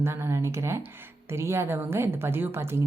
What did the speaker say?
தான் நான் நினைக்கிறேன். தெரியாதவங்க இந்த பதிவு பார்த்தீங்கன்னா.